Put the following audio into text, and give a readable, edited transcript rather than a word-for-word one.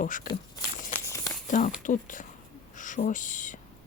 Трошки. Так, тут щось.